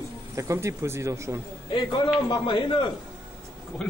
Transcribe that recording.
Da kommt die Pussy doch schon. Ey, Gollum, mach mal hin!